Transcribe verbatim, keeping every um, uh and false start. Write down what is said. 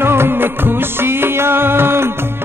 में खुशियाँ।